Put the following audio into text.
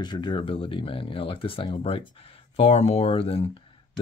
Your durability, man. You know, like this thing will break far more than